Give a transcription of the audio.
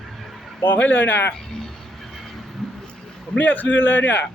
บอกให้เลยนะ ผมเรียกคืนเลยเนี่ย